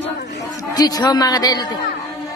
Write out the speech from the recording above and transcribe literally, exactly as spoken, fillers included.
त्यो छेउमा।